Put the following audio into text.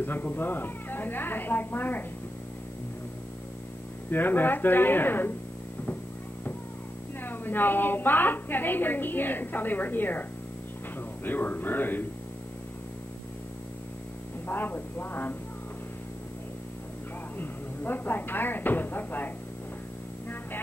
Uncle Bob. Looks like Myron. Yeah, and that's Diane. No, Bob, they didn't meet until they were here. Oh. They weren't married. And Bob was blonde. Looks like Myron should look like. Not that.